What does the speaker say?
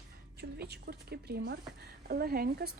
Чоловічі куртки Primark, легенька.